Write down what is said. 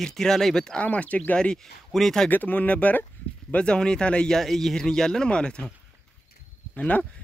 ቲርቲራ ላይ በጣም አስቸጋሪ ሁኔታ ገጥሞን ነበረ። በዛ ሁኔታ ላይ እየሄድን እያለን ማለት ነው እና።